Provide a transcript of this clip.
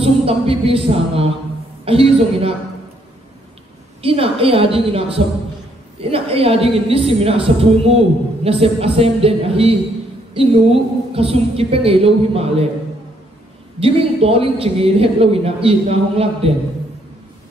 Sum tampipi sang a, ahi zongin ah, inn ah ei a dingin ah, inn ah ei a dingin nisimin ah saphu mu nasep a sem den ahi i nu khasum kipia ngei lo hi mah leh, giming tawling ci ngei het lo in ah itna hong lak den.